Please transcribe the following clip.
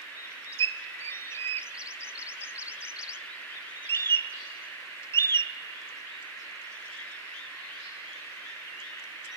(no speech)